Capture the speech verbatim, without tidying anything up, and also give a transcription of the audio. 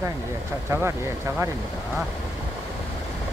예, 자, 자갈이, 예, 자갈입니다.